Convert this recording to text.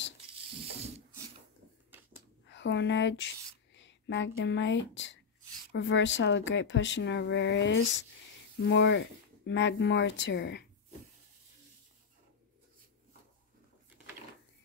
Honedge, Magnemite, Reverse Holo Great Potion, our rare is Magmortar.